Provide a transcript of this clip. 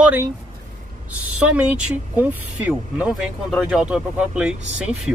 Porém, somente com fio, não vem com Android Auto ou Apple CarPlay sem fio.